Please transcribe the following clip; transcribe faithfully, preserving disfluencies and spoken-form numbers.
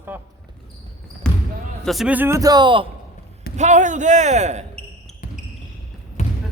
자, 수비 수비부터 파울 해도 돼.